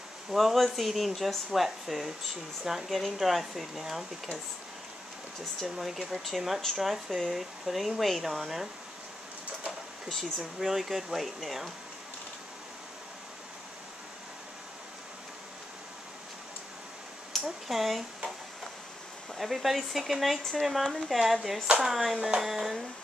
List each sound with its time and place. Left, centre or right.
0.3 s speech: centre
5.8 s speech: centre
9.7 s speech: centre
17.3 s a sound: centre
19.3 s speech: centre
21.6 s speech: centre
21.9 s speech: centre